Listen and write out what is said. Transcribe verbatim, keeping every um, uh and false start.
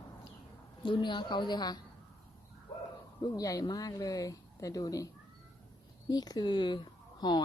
ดูเนื้อเขาสิคะ ลูกใหญ่มากเลย แต่ดูนี่ นี่คือห่อ